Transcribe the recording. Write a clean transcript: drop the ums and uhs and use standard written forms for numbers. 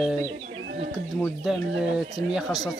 يقدموا الدعم للتنمية خاصة.